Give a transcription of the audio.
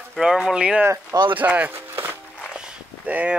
Robert Molina all the time. Damn.